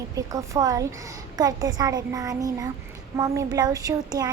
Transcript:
Pico fall करते साड्यांना आणि ना मम्मी ब्लाऊज शिवते.